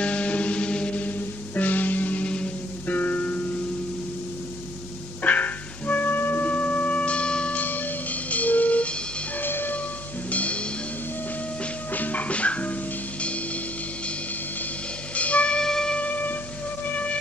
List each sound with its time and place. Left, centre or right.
0.0 s music: left
1.0 s music: left
2.2 s music: left
2.9 s music: left
5.2 s music: left
6.4 s tubular bells: left
7.5 s music: left
9.4 s music: left
10.3 s music: left
11.9 s music: left
15.1 s music: left
15.6 s music: centre
16.0 s music: left